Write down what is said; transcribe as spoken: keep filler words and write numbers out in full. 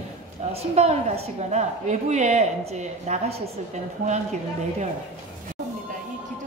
어, 순방을 가시거나 외부에 이제 나가셨을 때는 봉황기를 내려요. 이 기도.